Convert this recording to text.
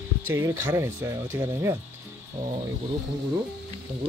제가 이걸 갈아냈어요. 어떻게 하냐면 요거로 공구로.